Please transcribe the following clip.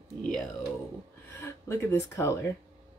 Yo, look at this color.